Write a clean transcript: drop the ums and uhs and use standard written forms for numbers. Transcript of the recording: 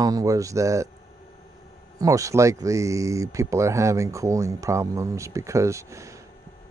Was that most likely people are having cooling problems because